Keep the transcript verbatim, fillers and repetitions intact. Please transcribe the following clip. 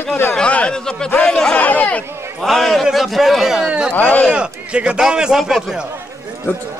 Ајде за пет. Ајде за пет лева. Ајде, ќе го даме за пет лева.